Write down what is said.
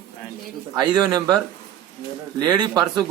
ఐదో number lady purse.